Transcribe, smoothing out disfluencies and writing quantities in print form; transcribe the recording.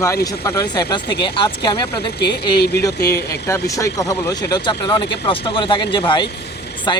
ভাই নিশাত পাটোয়ারি সাইপ্রাস থেকে। আজকে আমি আপনাদেরকে এই ভিডিওতে একটা বিষয় কথা বলবো, সেটা হচ্ছে আপনারা অনেকে প্রশ্ন করে থাকেন যে ভাই,